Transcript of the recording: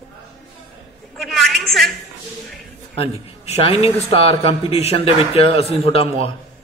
Good morning sir. ہاں جی، shining star competition دے وچ اسیں تہاڈا۔